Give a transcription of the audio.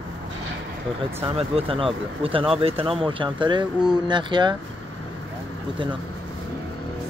خیلی سمت بو طناب ده. او طناب، ای طناب محکم‌تره، او نخیه، او طناب.